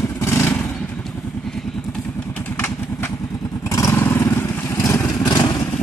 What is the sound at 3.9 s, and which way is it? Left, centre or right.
Motorcycle, left.